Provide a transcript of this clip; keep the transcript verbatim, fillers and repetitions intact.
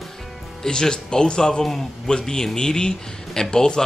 It's just both of them was being needy, and both of